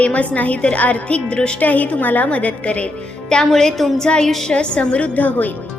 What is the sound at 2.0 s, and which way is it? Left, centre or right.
Speech, left.